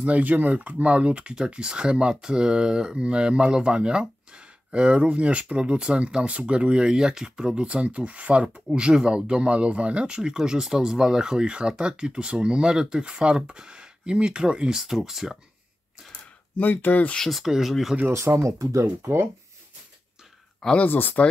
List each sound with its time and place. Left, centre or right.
0.0 s speech: right
8.5 s speech: right
15.0 s speech: centre
16.5 s speech: left
17.3 s speech: centre
18.3 s speech: right
20.9 s speech: left